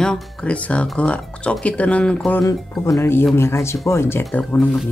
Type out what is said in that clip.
그래서 그 조끼 뜨는 그런 부분을 이용해 가지고 이제 떠보는 겁니다.